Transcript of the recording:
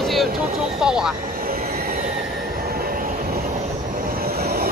224.